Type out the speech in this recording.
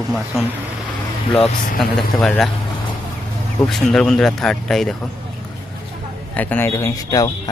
Masum blogs এখানে দেখতে পাররা। খুব সুন্দর বন্ধুরা থার্ডটাই দেখো। এখানে এই দেখো ইনস্টাও।